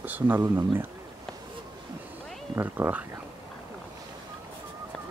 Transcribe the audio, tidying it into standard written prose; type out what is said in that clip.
Son alumnos míos del colegio.